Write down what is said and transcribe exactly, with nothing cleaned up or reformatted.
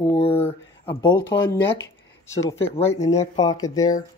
Or a bolt-on neck, so it'll fit right in the neck pocket there.